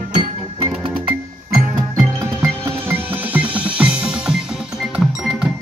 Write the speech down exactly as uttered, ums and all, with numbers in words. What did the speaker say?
(no speech)